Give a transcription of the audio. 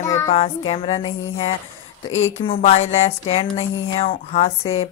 मेरे पास कैमरा नहीं है, तो एक ही मोबाइल है, स्टैंड नहीं है, हाथ से।